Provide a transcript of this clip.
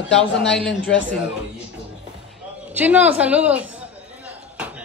Thousand Island dressing. Chino, saludos.